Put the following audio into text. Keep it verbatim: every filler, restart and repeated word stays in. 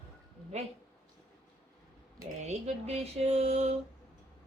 Very good Grishu.